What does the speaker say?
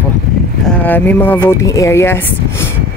May mga voting areas.